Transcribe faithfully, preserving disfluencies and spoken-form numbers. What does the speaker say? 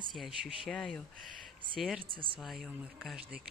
Я ощущаю в сердце своем и в каждой.